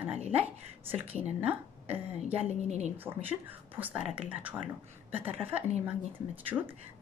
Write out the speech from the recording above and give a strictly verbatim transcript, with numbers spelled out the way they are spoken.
ቻናሌ ላይ ስልኬንና ያለኝን የኔ information post አደርግላችኋለሁ። በተረፈ እኔን ማግኘት የምትችሉት።